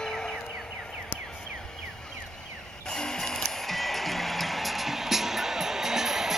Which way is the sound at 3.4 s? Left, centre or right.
Centre.